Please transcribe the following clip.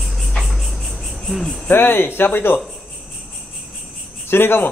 Hei, siapa itu? Sini kamu.